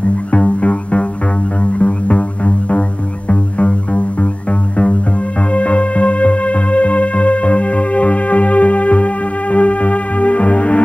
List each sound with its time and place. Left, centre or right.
0.3 s music: left